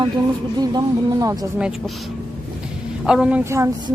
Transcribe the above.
Aldığımız bu değildi ama bundan alacağız mecbur. Aron'un kendisini.